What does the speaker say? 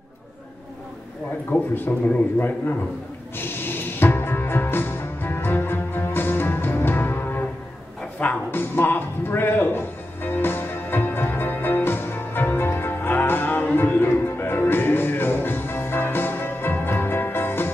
Well, I'd go for some of those right now. I found my thrill. I'm Blueberry Hill.